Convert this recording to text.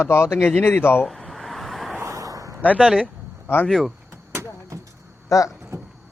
တော့သူငယ်ချင်းတွေဆီသွားဖို့လိုက်တက်လေဘာမှမဖြစ်ဘူးတက်။